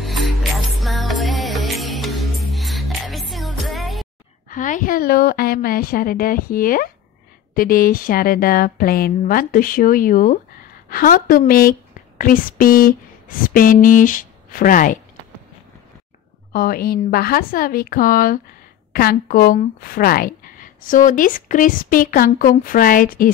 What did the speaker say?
That's my way. Every single day. Hi, hello, I'm Sharada here. Today Sharada plan want to show you how to make crispy Spanish fried, or in Bahasa we call kangkong fried. So this crispy kangkong fried is